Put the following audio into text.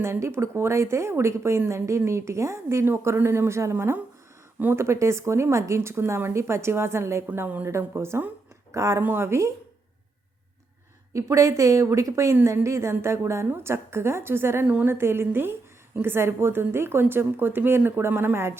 ఇప్పుడు కూర అయితే ఉడికిపోయిందండి నీట్గా. దీన్ని ఒక 2 నిమిషాలు మనం మూత పెట్టేసుకొని మగ్గించుకుందామండి, పచ్చివాసన లేకుండా ఉండడం కోసం కారము అవి. ఇప్పుడైతే ఉడికిపోయిందండి ఇదంతా కూడాను చక్కగా. చూసారా, నూనె తేలింది, ఇంక సరిపోతుంది. కొంచెం కొత్తిమీరని కూడా మనం యాడ్.